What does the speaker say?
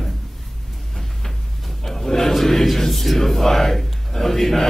I pledge allegiance to the flag of the United